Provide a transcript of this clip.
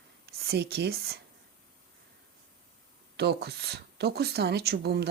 8, 9. 9 tane çubuğumdan.